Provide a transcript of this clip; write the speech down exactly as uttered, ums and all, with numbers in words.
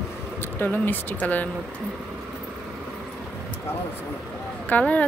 এটা হলো মিষ্টি কালারের মধ্যে, কালার।